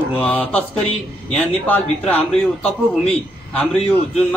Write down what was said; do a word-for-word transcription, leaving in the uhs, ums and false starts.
तस्करी यहाँ नेपालभित्र हाम्रो यो तपोभूमि, हाम्रो यो जुन।